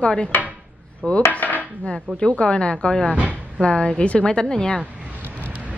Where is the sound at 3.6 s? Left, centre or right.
Left.